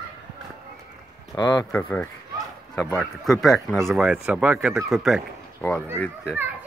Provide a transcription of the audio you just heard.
О, köpek. Собака. Köpek называется. Собака — это köpek. Вот, видите.